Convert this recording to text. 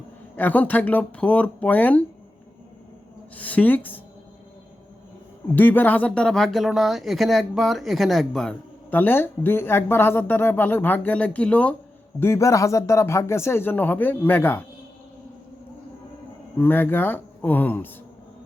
এখন থাকলো 4.6, দুইবার হাজার দ্বারা ভাগ গেল না, এখানে একবার, এখানে একবার, তাহলে একবার হাজার দ্বারা ভাগ গেলে কিলো, দুইবার হাজার দ্বারা ভাগ গেছে, এই জন্য হবে মেগা, মেগা ওহমস।